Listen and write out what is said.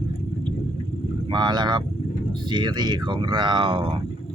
มาแล้วครับ ซีรีส์ของเรา